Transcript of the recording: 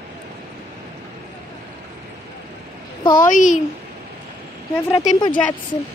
Poi nel frattempo Jazz.